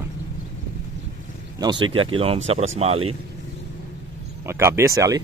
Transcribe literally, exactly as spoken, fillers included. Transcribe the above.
Não sei o que é aquilo, vamos se aproximar ali. Uma cabeça é ali?